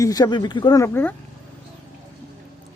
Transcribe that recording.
হিসাবে বিক্রি করেন আপনারা?